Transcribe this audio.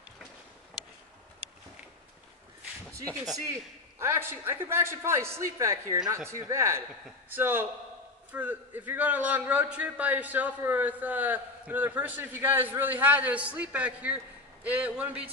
So you can see, I could actually probably sleep back here, not too bad. So if you're going on a long road trip by yourself or with another person, if you guys really had to sleep back here, it wouldn't be